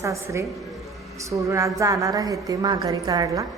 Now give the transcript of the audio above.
सासरे सोडून आज जाणार आहे ते माघारी कराडला.